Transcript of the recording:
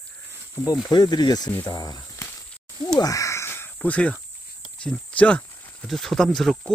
한번 보여드리겠습니다. 우와, 보세요. 진짜 아주 소담스럽고.